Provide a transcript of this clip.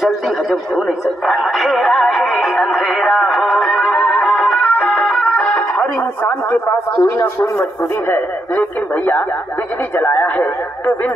जल्दी हजम हो नहीं सकता। अंधेरा ही अंधेरा हो। हर इंसान के पास कोई ना कोई मजबूरी है, लेकिन भैया बिजली जलाया है तो बिल।